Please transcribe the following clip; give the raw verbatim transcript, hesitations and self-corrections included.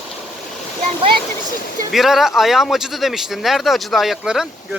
Yani bayağı çalıştım. Bir ara ayağım acıdı demiştin. Nerede acıdı ayakların?